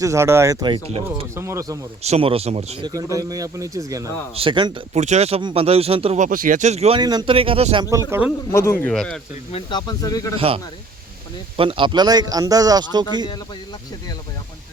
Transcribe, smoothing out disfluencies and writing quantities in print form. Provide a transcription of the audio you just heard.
झाडं आहेत right left. हो, समोर समोर. समोरासमोरचे. सेकंड टाइम आपण याचीच घेणार. सेकंड पुढच्या वेळेस आपण 15 दिवसानंतर वापस याचेच घेऊ आणि नंतर एखादा सॅम्पल काढून मधून घेऊयात. ट्रीटमेंट तर आपण सगळीकडे करणार आहे, पण एक पण आपल्याला एक अंदाज असतो की अंदाज यायला पाहिजे, लक्षात यायला पाहिजे आपण.